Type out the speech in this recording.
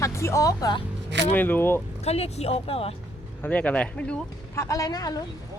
ผักคีโอ๊กเหรอ ไม่รู้ เขาเรียกคีโอ๊กแล้วเหรอ เขาเรียกอะไร ไม่รู้ ผักอะไรนะอารุ